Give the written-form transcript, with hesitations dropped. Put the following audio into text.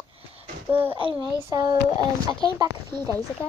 But anyway, so I came back a few days ago.